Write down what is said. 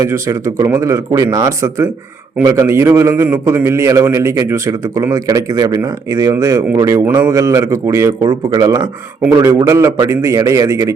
Juice எடுத்துக்கொள்ளும் போது இதில் இருக்கக்கூடிய நார் சத்து உங்களுக்கு அந்த 20லேருந்து 30 மில்லி அளவு நெல்லிக்காய் ஜூஸ் எடுத்துக்கொள்ளும் போது கிடைக்குது அப்படின்னா, இது வந்து உங்களுடைய உணவுகளில் இருக்கக்கூடிய கொழுப்புகள் எல்லாம் உங்களுடைய உடலில் படிந்து எடை அதிகரிக்க.